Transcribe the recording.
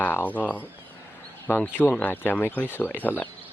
าวก็ บางช่วงอาจจะไม่ค่อยสวยเท่าไหร่